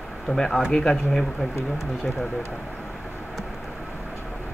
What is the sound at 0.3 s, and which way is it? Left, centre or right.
Speech, centre.